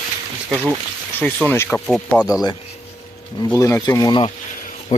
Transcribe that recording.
Скажу, що й сонечка попадали. Були на цьому на.